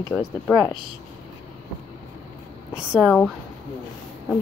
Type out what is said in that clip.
It was the brush. So I'm